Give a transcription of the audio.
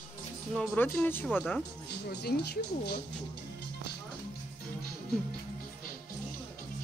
Ну, вроде ничего, да? Вроде ничего.